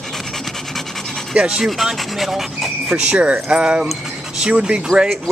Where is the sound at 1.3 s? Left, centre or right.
Right.